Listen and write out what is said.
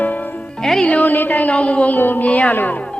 အဲ့ဒီလိုနေထိုင်တော်မူပုံကိုမြင်ရလို့။